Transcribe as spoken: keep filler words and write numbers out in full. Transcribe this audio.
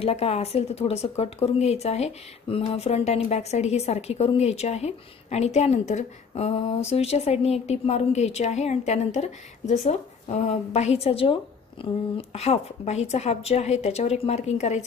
का असेल तर थोडंसं कट करून घ्यायचं आहे. फ्रंट आणि बॅक साईड ही सारखी करून घ्यायची आहे आणि त्यानंतर सुईच्या साईडने एक टीप मारून घ्यायची आहे आणि त्यानंतर जसं बाहीचा जो हाफ बाहीचा हाफ जे आहे त्याच्यावर एक मार्किंग करायचं.